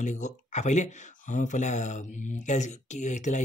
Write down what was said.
आफैले पहिला त्यसलाई।